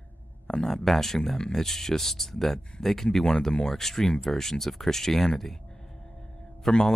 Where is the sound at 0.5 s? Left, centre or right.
Centre.